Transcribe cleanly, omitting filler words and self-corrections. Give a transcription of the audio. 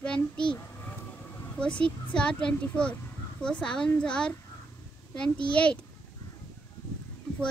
20. 4 6 are 24. 4 7 are 28. 4.